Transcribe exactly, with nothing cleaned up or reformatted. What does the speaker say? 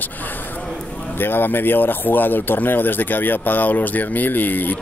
Llevaba media hora jugado el torneo desde que había pagado los diez mil y, y.